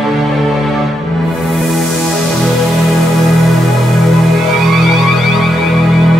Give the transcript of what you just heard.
(no speech)